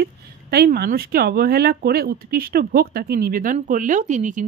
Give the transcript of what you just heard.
তাই মানুষকে অবহেলা করে উৎকৃষ্ট ভোগ তাকে নিবেদন করলেও তিনি কিন্তু